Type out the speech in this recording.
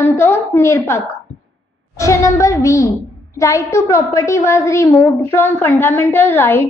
توں نرپکھ۔ Question number 20۔ Right to property was removed from fundamental rights.